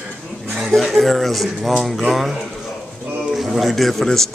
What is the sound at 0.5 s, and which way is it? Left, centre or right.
Speech, centre.